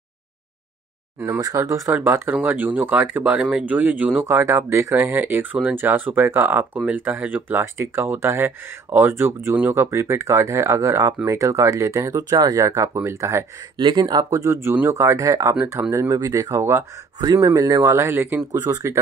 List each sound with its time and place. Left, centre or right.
1.4 s speech: right
1.9 s speech: right
4.2 s speech: right
13.7 s speech: right
14.3 s speech: right